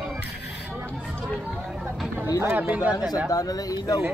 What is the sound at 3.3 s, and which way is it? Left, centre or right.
Speech, left.